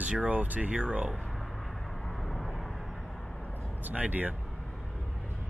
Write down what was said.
Zero to hero. It's an idea.